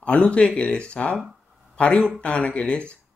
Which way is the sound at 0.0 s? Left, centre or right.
Left.